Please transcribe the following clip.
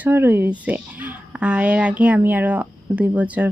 হয়েছে। আর এর আগে আমি আরও 2 বছর।